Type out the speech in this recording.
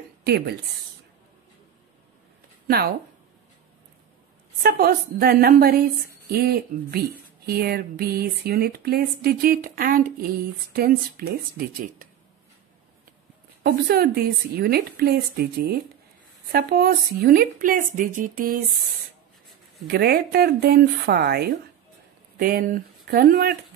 Tables. Now, suppose the number is AB. Here B is unit place digit and A is tens place digit. Observe this unit place digit. Suppose unit place digit is greater than 5, then convert